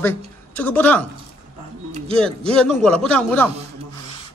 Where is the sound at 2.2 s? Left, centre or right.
Centre.